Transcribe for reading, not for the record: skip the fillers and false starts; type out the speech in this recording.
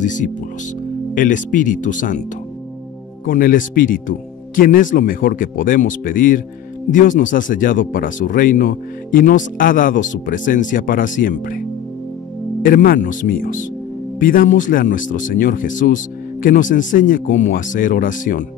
Discípulos, el Espíritu Santo. Con el Espíritu, quien es lo mejor que podemos pedir, Dios nos ha sellado para su reino y nos ha dado su presencia para siempre. Hermanos míos, pidámosle a nuestro Señor Jesús que nos enseñe cómo hacer oración.